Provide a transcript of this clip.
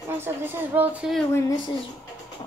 And so this is roll 2, and this is